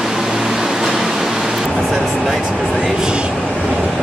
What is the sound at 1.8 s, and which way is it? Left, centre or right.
Music, centre.